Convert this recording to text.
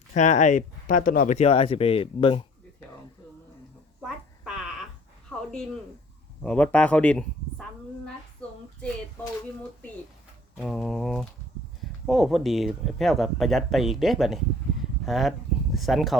ถ้าไอ้พาต้นอ้อไปเที่ยวไอ้สิไปเบิ่ง อยู่แถวอำเภอเมืองครับ วัดป่าเขาดิน อ๋อวัดป่าเขาดิน สำนักสงฆ์เจโตวิมุตติ อ๋อโอ้พอดีแพ้วกับประหยัดไปอีกเด้บัดนี้ หาสันเขา